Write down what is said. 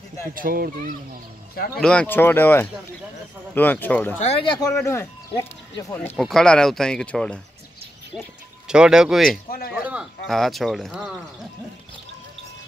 چھوڑ۔ ݙوہیں چھوڑ ݙے اوئے۔ ݙوہیں چھوڑ ݙے۔ او کھڑا رہے اتھاں ہی، چھوڑ ݙے۔ چھوڑ ݙے کوئی۔ ہاں، چھوڑ ݙے۔